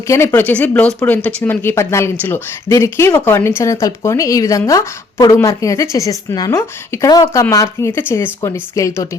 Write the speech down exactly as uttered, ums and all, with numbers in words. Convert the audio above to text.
ఓకేనా? ఇప్పుడు వచ్చేసి బ్లౌజ్ పొడవు ఎంత వచ్చింది మనకి? పద్నాలుగు ఇంచులు. దీనికి ఒక వన్ ఇంచ్ అనేది కలుపుకొని ఈ విధంగా పొడవు మార్కింగ్ అయితే చేసేస్తున్నాను. ఇక్కడ ఒక మార్కింగ్ అయితే చేసేసుకోండి స్కేల్ తోటి.